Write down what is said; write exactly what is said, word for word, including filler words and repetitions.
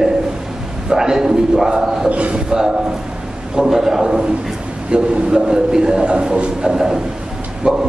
Fa alaykum bi duaa wal istighfar qurba da'wati yatlub laka biha al-fawz al-abadi. Mbokk.